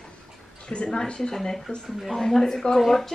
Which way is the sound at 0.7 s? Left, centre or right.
Left.